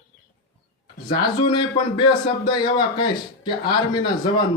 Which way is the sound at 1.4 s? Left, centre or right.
Centre.